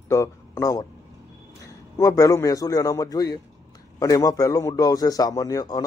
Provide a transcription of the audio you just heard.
અનામત. એમાં પહેલું મહેસૂલી અનામત જોઈએ અને એમાં પહેલો મુદ્દો આવશે સામાન્ય.